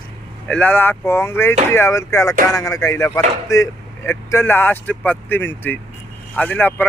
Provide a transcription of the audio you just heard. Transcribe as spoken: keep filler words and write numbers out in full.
അല്ലാതെ ആ കോൺക്രീറ്റ് അവർക്ക് ഇളക്കാൻ അങ്ങനെ കഴിയില്ല. പത്ത്, ഏറ്റവും ലാസ്റ്റ് പത്ത് മിനിറ്റ്, അതിനപ്പുറം.